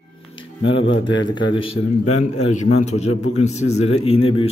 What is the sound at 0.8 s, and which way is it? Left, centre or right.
Speech, left.